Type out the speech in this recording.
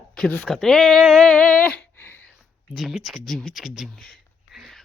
खिरूस खाते. ए, झिंग चिक झिंग चिक झिंग.